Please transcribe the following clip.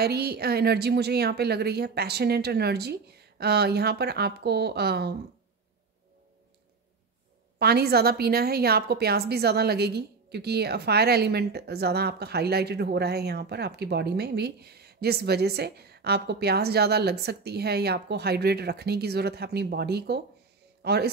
Fiery energy मुझे यहाँ पे लग रही है, पैशनेट एनर्जी। यहाँ पर आपको पानी ज़्यादा पीना है या आपको प्यास भी ज़्यादा लगेगी, क्योंकि फायर एलिमेंट ज़्यादा आपका हाईलाइटेड हो रहा है यहाँ पर आपकी बॉडी में भी, जिस वजह से आपको प्यास ज़्यादा लग सकती है या आपको हाइड्रेट रखने की ज़रूरत है अपनी बॉडी को। और इस